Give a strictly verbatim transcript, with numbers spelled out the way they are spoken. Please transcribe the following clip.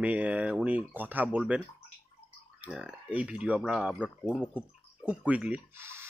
উনি কথা বলবেন। এই ভিডিও আমরা আপলোড করব খুব খুব কুইকলি।